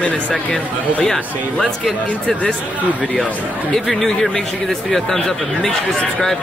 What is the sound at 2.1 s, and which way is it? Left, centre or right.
Speech, left.